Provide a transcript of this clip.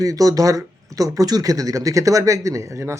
তুই তো ধর তোকে প্রচুর খেতে দিলাম, তুই খেতে পারবি একদিনে? না।